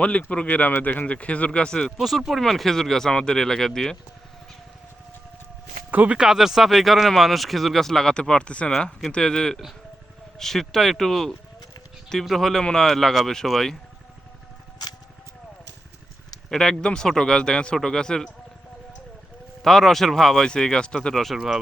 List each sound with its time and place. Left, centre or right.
0.0 s speech: centre
2.0 s speech: centre
5.9 s speech: right
6.1 s speech: centre
16.5 s speech: centre
19.6 s speech: centre